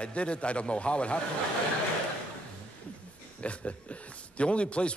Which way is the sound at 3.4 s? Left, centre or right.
Left.